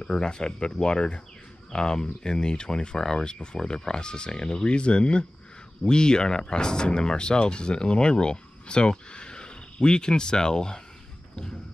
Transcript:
Or not fed, but watered in the 24 hours before they're processing. And the reason we are not processing them ourselves is an Illinois rule. So we can sell